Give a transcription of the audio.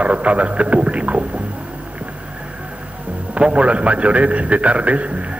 Abarrotadas de público. Como las majorettes de Tarbes.